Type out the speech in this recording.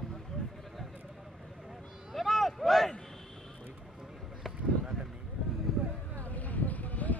Lemos! Woi.